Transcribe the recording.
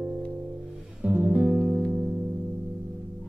(no speech)